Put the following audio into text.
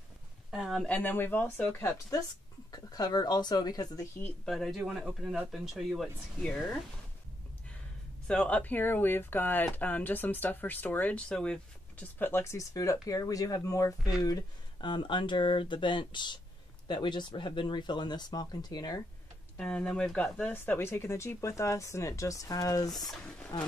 And then we've also kept this covered also because of the heat, but I do want to open it up and show you what's here. So up here we've got just some stuff for storage. So we've just put Lexi's food up here. We do have more food under the bench that we just have been refilling this small container. And then we've got this that we take in the Jeep with us, and it just has